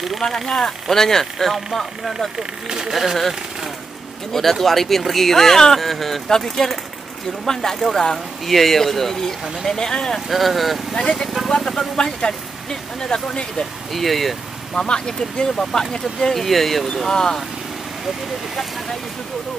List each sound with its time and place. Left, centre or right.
0.2 s speech: centre
2.3 s speech: centre
2.9 s speech: centre
10.2 s speech: centre
11.0 s speech: centre
13.9 s speech: centre
14.7 s speech: left